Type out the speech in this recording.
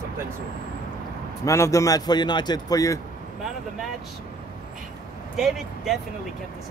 Sometime soon. Man of the match for United for you? Man of the match, David definitely kept us.